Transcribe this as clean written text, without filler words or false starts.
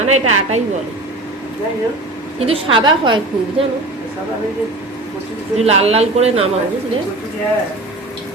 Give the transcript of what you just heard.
না, এটা আটাই বলে, যাই হোক। কিন্তু সাদা হয় খুব, জানো? সাদা হয়ে যে কচুরি। একটু লাল লাল করে নামাও, বুঝলে? কচুরি, হ্যাঁ।